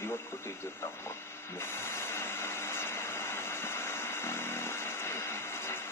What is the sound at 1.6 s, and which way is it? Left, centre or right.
Vehicle, left.